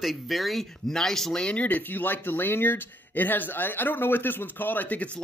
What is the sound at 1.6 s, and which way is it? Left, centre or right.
Speech, left.